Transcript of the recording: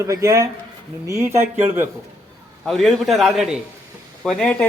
ಬಗ್ಗೆ ನೀಟಾಗಿ ಕೇಳಬೇಕು. ಅವ್ರು ಹೇಳ್ಬಿಟ್ಟಾರೆ ಆಲ್ರೆಡಿ. ಕೊನೆ ಟೈಮ್.